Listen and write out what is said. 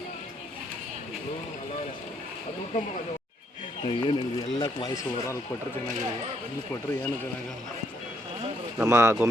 ಏನಿಲ್ಲ, ಎಲ್ಲ voice overall ಕೊಟ್ಟರೆ ಚೆನ್ನಾಗಿರೋದು. ಇಲ್ಲಿ ಕೊಟ್ಟರೆ ಏನು ಚೆನ್ನಾಗಲ್ಲ. ನಮ್ಮ.